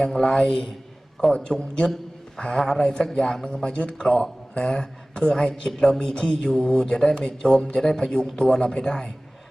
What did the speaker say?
อย่างไร ก็จงยึดหาอะไรสักอย่างหนึ่งมายึดเกาะนะ เพื่อให้จิตเรามีที่อยู่จะได้ไม่จม จะได้พยุงตัวเราไปได้